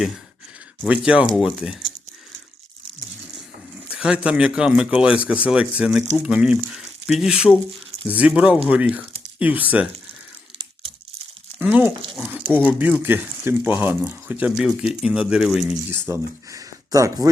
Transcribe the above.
Витягувати. Хай там яка миколаївська селекція не крупна, мені підійшов, зібрав горіх і все. Ну, в кого білки, тим погано. Хоча білки і на деревині дістануть. Так, ви.